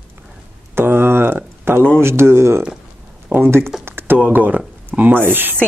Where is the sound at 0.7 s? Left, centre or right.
Right.